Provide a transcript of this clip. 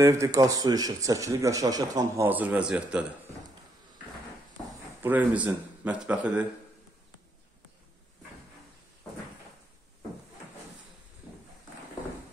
Evdir, qaz, su, işıq çəkilib, yaşayışa tam hazır vəziyyətdədir. Bura evimizin mətbəxidir.